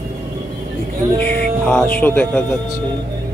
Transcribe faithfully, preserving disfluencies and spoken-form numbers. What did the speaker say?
এখানে হাঁসও দেখা যাচ্ছে।